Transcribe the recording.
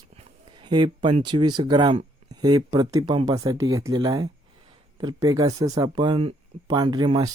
हे 25 ग्राम हे प्रतिपंपासाठी घेतलेलं आहे. तर पेगासस आपण पांढरी माशी.